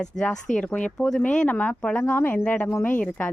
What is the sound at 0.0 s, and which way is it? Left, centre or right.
Speech, centre.